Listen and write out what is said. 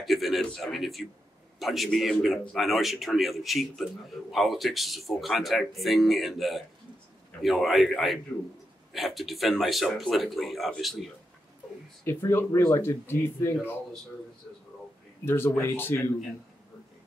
Active in it. I mean, if you punch me, I know I should turn the other cheek, but politics is a full contact thing, and, you know, I have to defend myself politically, obviously. If reelected, do you think there's a way to